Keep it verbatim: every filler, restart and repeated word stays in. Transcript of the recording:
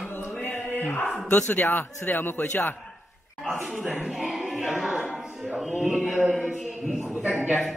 嗯，多吃点啊，吃点我们回去啊。嗯，嗯，在人家。